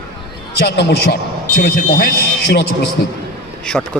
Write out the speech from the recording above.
4 নম্বর shot চলেছেন মহেশ, সুরজ প্রস্তুত। Shot.